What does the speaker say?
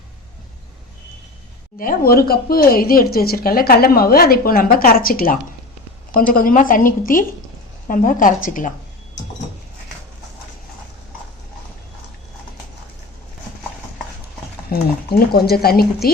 இந்த ஒரு கப்பு இது எடுத்து வச்சுருக்கேன்ல கடல மாவு, அதை இப்போ நம்ம கரைச்சிக்கலாம். கொஞ்சம் கொஞ்சமாக தண்ணி குத்தி நம்ம கரைச்சிக்கலாம். இன்னும் கொஞ்சம் தண்ணி குத்தி.